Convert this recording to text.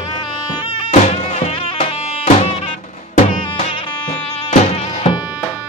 (no speech)